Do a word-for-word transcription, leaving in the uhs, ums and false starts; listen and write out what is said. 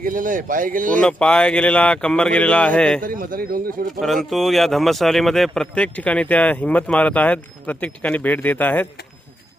गेलेलं आहे, पाय गेलेले. पूर्ण पाय गेलेला, कंबर गेलेला आहे. तरी म्हातारी डोंगरी सोडून. परंतु या धम्मसहलीमध्ये प्रत्येक ठिकाणी त्या हिंमत मारत आहेत, प्रत्येक ठिकाणी भेट देत आहेत.